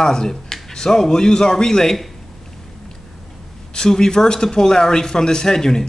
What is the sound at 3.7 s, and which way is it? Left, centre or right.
A man's voice, centre.